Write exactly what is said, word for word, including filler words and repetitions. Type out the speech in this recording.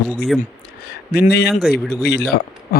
പോവുകയും നിന്നെ ഞാൻ കൈവിടുകയില്ല.